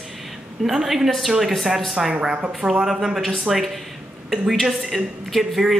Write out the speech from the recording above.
Not even necessarily like a satisfying wrap up for a lot of them, but just like we just get very